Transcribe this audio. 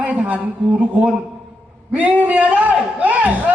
ให้ทหารกูทุกคน มีเมียได้ เฮ้ย